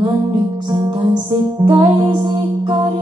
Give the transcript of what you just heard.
Juhannuksen tanssittaisi.